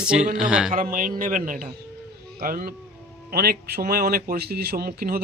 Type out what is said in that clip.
করবেন না বা খারাপ মাইন্ড নেবেন না এটা, কারণ অনেক সময় অনেক পরিস্থিতির সম্মুখীন হতে।